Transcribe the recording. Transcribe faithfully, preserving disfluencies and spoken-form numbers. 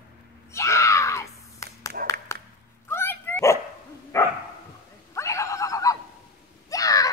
Yes! Good girl. Okay, go, go, go, go, go! Yes!